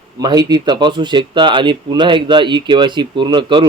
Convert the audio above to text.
माहिती तपासू शकता आणि पुन्हा एकदा eKYC पूर्ण करून.